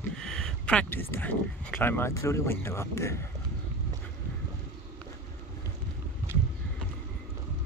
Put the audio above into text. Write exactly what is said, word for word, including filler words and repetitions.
Practice that. Climb out through the window up there.